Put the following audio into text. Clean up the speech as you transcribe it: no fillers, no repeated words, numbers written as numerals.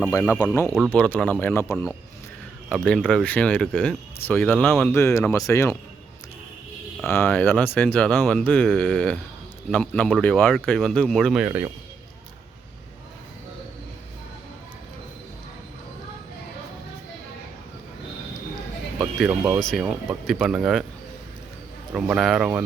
நம்ம என்ன பண்ணணும், உள்புறத்தில் நம்ம என்ன பண்ணணும் அப்படின்ற விஷயம் இருக்குது. ஸோ இதெல்லாம் வந்து நம்ம செய்யணும். இதெல்லாம் செஞ்சால் தான் வந்து நம்மளுடைய வாழ்க்கை வந்து முழுமையடையும். பக்தி ரொம்ப அவசியம். பக்தி பண்ணுங்கள். ரொம்ப நேரம்.